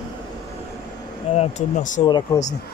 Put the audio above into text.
Mert nem tudnak szórakozni.